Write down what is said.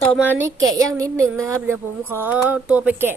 ต่อมานี่แกะยากนิดหนึ่งนะครับ เดี๋ยวผมขอตัวไปแกะ